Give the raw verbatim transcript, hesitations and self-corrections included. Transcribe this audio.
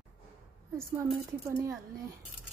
यसमा मेथी पनि हाल्ने।